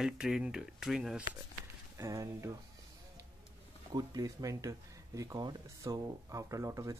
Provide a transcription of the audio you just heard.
Well-trained trainers and good placement record. So after a lot of